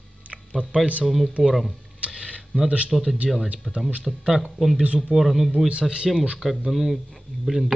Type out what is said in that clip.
Под пальцевым упором. Надо что-то делать, потому что так он без упора, ну, будет совсем уж как бы, ну, блин.